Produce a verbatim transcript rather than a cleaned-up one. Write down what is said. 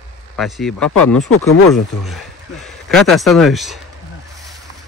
Спасибо. Папа, ну сколько можно-то уже? Когда ты остановишься?